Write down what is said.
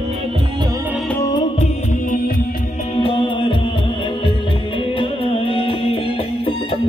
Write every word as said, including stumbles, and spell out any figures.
यादों की बारात ले आए।